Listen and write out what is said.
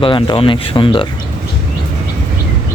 বাগানটা অনেক সুন্দর।